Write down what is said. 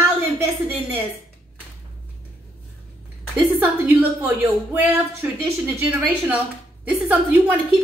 Highly invested in this. This is something you look for, your wealth, tradition, and generational. This is something you want to keep.